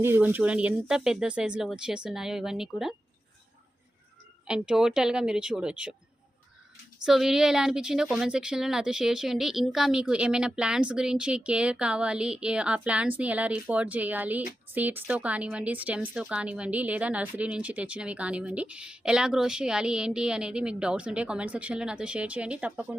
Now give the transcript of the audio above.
ఇదిగోండి చూడండి ఎంత పెద్ద సైజులో వచ్చేస్తున్నాయో ఇవన్నీ కూడా. అండ్ టోటల్గా మీరు చూడొచ్చు. సో వీడియో ఎలా అనిపించిందో కామెంట్ సెక్షన్లో నాతో షేర్ చేయండి. ఇంకా మీకు ఏమైనా ప్లాంట్స్ గురించి కేర్ కావాలి, ఆ ప్లాంట్స్ని ఎలా రిపోర్ట్ చేయాలి, సీడ్స్తో కానివ్వండి, స్టెమ్స్తో కానివ్వండి, లేదా నర్సరీ నుంచి తెచ్చినవి కానివ్వండి, ఎలా గ్రో చేయాలి ఏంటి అనేది మీకు డౌట్స్ ఉంటే కామెంట్ సెక్షన్లో నాతో షేర్ చేయండి తప్పకుండా.